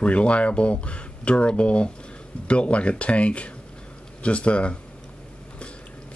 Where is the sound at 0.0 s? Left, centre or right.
Left.